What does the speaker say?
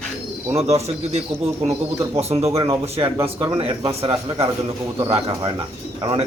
কোনো দর্শক যদি কোনো কবুতর পছন্দ করেন অবশ্যই অ্যাডভান্স করবেন। অ্যাডভান্স ছাড়া আসলে কারোর জন্য কবুতর রাখা হয় না, কারণ অনেক।